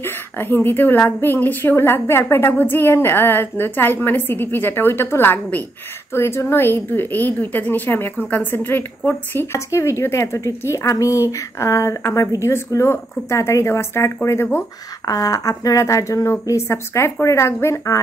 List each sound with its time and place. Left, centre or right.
0.0 s a woman's voice: left
9.7 s a woman's voice: left
15.0 s a woman's voice: left